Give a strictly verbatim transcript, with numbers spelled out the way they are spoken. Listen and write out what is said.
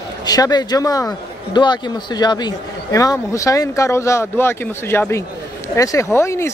शब जुमा दुआ की मुस्तजाबी, इमाम हुसैन का रोज़ा दुआ की मुस्तजाबी, ऐसे हो ही नहीं।